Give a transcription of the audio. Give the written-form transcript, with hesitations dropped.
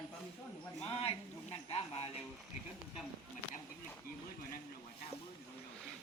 ไม่ตรงนั้นตามมาแล้วไอ้ต้นจำมันจำเป็นกี่หมื่นวันนั้นเราว่า30,000เราเจ็บ